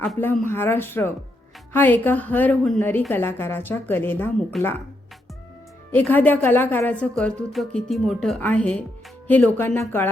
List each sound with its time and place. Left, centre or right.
0.0 s a woman's voice: centre
5.9 s a woman's voice: centre